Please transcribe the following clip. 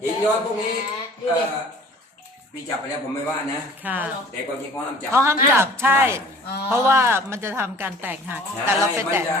หินย้อยพวกนี้ พี่จับไปแล้วผมไม่ว่านะ ค่ะ แต่ความจริงเขาห้ามจับ เขาห้ามจับใช่ เพราะว่ามันจะทำการแตกหัก แต่เราไปแตะ มันจะ